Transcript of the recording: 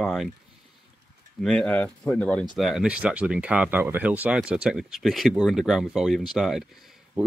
Fine. Putting the rod into there, and this has actually been carved out of a hillside, so technically speaking, we're underground before we even started. But